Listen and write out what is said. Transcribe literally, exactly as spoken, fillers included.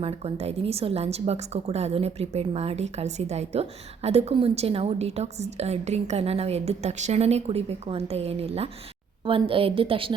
ಮಾಡ್ಕೊತಾ ಇದ್ದೀನಿ. So lunch ಬಾಕ್ಸ್ಗೂ ಕೂಡ ಅದನ್ನೇ ಪ್ರಿಪೇರ್ ಮಾಡಿ ಕಳಿಸಿದ್ದಾಯಿತು. ಅದಕ್ಕೂ ಮುಂಚೆ ನಾವು ಡಿಟಾಕ್ಸ್ ಡ್ರಿಂಕನ್ನು ನಾವು ಎದ್ದ ತಕ್ಷಣವೇ ಕುಡಿಬೇಕು ಅಂತ ಏನಿಲ್ಲ. ಒಂದು ಎದ್ದ ತಕ್ಷಣ.